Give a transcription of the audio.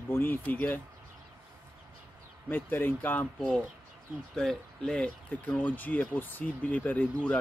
Bonifiche, mettere in campo tutte le tecnologie possibili per ridurre.